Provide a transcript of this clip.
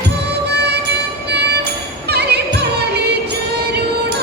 പരിപാലിച്ചരുള.